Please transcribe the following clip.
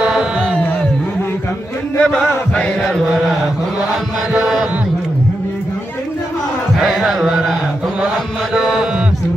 Wi kam innde ma. Khairal wara ko Muhammadu. Wi kam innde ma. Khairal wara ko Muhammadu.